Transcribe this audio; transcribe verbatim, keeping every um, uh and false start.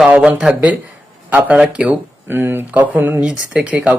আহ্বান থাকবে, আপনারা কেউ কখনো নিজ থেকে কাউকে।